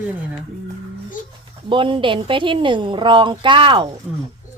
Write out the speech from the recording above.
นี่นะ บนเด่นไปที่1รอง9 อืม